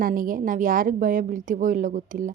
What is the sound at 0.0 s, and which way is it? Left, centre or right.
Speech, right.